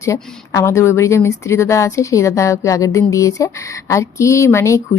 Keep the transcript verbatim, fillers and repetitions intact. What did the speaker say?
আমাদের ওই বাড়িতে মিস্ত্রি দাদা আছে, সেই দাদা ওকে আগের দিন দিয়েছে। আর কি মানে খুশি।